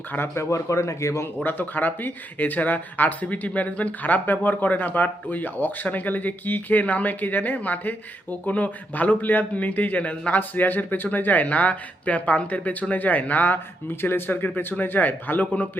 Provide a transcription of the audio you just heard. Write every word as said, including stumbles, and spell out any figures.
খারাপ ব্যবহার করে নাকি? এবং ওরা তো খারাপই, এছাড়া RCB team management খারাপ ব্যবহার করে না, বাট ওই অকশানে গেলে যে কী খেয়ে নামে কে জানে মাঠে, ও কোনো ভালো প্লেয়ার নিতেই যায় না, না শ্রেয়াসের পেছনে যায়, না পান্তের পেছনে যায়, না মিচেল স্টার্কের পেছনে যায়, ভালো কোনো।